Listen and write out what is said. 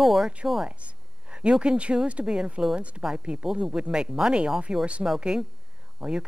Your choice. You can choose to be influenced by people who would make money off your smoking, or you